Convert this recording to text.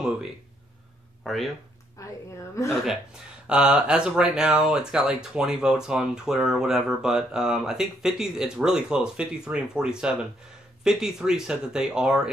Movie. Are you? I am. Okay. As of right now, it's got like 20 votes on Twitter or whatever, but I think 50, it's really close, 53 and 47. 53 said that they are